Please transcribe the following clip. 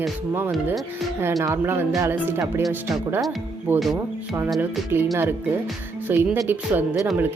சும்மா வந்து நார்மலாக வந்து அலசிட்டு அப்படியே வச்சிட்டா கூட போதும். ஸோ அந்த அளவுக்கு க்ளீனாக இருக்குது. ஸோ இந்த டிப்ஸ் வந்து நம்மளுக்கு.